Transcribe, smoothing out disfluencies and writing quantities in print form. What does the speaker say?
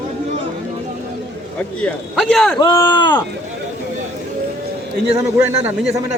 11. 11. અહીંયા સામે ગુડાઈ ના, અહીંયા સામે.